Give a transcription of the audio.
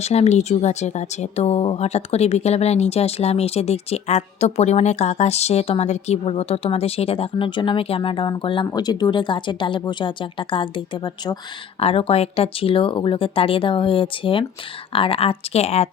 আসলাম লিচু গাছের কাছে। তো হঠাৎ করে বিকেলবেলা নিচে আসলাম, এসে দেখছি এত পরিমাণে কাক আসছে, তোমাদের কি বলবো। তো তোমাদের সেইটা দেখানোর জন্য আমি ক্যামেরাটা অন করলাম। ওই যে দূরে গাছের ডালে বসে আছে একটা কাক দেখতে পাচ্ছ, আরও কয়েকটা ছিল, ওগুলোকে তাড়িয়ে দেওয়া হয়েছে। আর আজকে এত